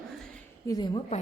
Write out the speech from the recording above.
ఇదేమో.